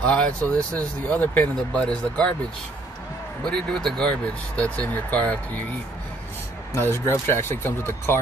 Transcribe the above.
Alright, so this is the other pain in the butt, is the garbage. What do you do with the garbage that's in your car after you eat? Now this GrubTerra actually comes with a car